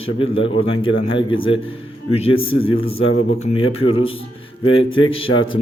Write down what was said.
Ulaşabilirler. Oradan gelen herkese ücretsiz yıldızname bakımı yapıyoruz ve tek şartımız.